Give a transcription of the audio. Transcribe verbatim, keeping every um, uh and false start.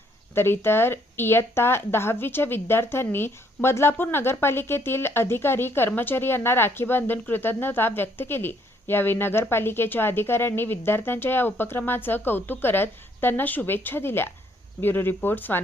तर इतर इयत्ता दहावीच्या विद्यार्थ्यांनी बदलापूर नगरपालिकेतील अधिकारी कर्मचारी यांना राखी बांधून कृतज्ञता व्यक्त केली. यावेळी नगरपालिकेच्या अधिकाऱ्यांनी विद्यार्थ्यांच्या या उपक्रमाचं कौतुक करत त्यांना शुभेच्छा दिल्या. Bureau report, Swanand.